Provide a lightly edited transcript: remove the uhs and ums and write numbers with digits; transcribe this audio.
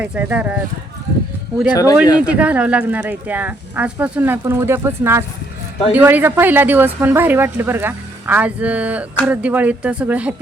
आहे दारात. उद्या गवळणी ती घालावं लागणार आहे त्या. आजपासून नाही पण उद्यापासून. आज दिवाळीचा पहिला दिवस पण भारी वाटलं बरं का आज. खरंच दिवाळीत तर सगळं हॅपी.